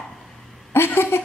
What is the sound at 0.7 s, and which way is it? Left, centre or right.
Speech, left.